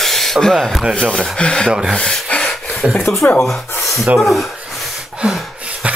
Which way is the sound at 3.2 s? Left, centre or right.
Left.